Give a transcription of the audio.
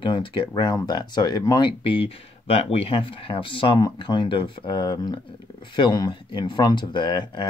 Going to get round that. So it might be that we have to have some kind of film in front of there.